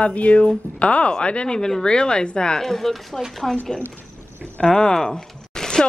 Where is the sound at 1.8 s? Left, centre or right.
Left.